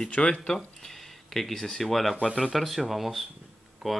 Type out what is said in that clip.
Dicho esto, que x es igual a 4 tercios, vamos con